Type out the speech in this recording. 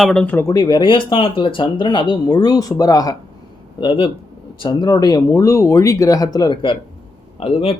இடம் சொல்லக்கூடிய விரயஸ்தானத்தில் சந்திரன், அதுவும் முழு சுபராக, அதாவது சந்திரனுடைய முழு ஒளி கிரகத்தில் இருக்கார். அதுவுமே.